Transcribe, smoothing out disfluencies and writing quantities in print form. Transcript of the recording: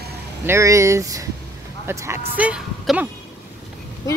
There is a taxi. Come on.